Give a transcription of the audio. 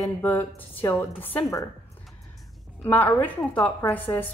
Been booked till December. My original thought process